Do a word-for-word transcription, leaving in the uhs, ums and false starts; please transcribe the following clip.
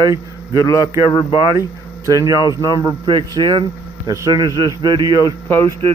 Good luck, everybody. Send y'all's number picks in. As soon as this video's posted.